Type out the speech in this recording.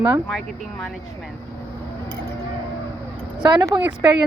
Ma'am? Marketing Management. So ano pong experience?